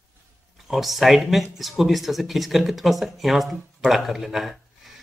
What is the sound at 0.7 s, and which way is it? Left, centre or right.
A man's voice, centre.